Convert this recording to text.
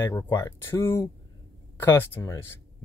Require two customers.